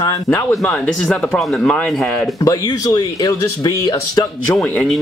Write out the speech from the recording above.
Not with mine. This is not the problem that mine had, but usually it'll just be a stuck joint, and